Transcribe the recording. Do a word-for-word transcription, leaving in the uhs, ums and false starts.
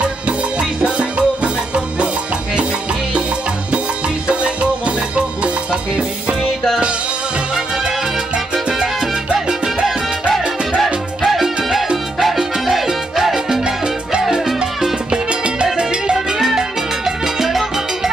Si saben cómo me pongo, pa' que me imitan. Si saben cómo me pongo, pa' que me imitan. ¡Hey, hey, hey, hey, hey, hey, hey, hey, hey! Ese Cinito Miguel, salud con tu.